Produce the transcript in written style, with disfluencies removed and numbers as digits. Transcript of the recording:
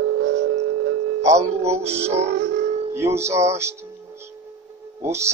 A lua, o sol e os astros, o